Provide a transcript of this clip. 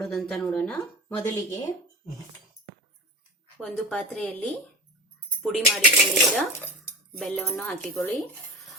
ಅಂತ ನೋಡೋಣ. ಮೊದಲಿಗೆ ಒಂದು ಪಾತ್ರೆಯಲ್ಲಿ ಪುಡಿ ಮಾಡಿಕೊಂಡಿದ್ದ ಬೆಲ್ಲವನ್ನು ಹಾಕಿಕೊಳ್ಳಿ.